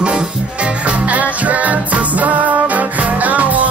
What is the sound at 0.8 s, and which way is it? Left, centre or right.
Music, right.